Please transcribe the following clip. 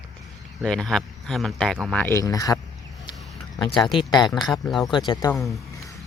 เลยนะครับ ให้มันแตกออกมาเองนะครับ หลังจากที่แตกนะครับ เราก็จะต้อง